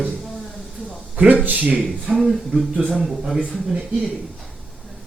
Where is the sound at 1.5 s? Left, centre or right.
Right.